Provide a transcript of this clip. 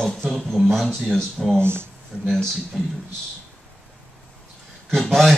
Philip Lamantia's poem for Nancy Peters. Goodbye,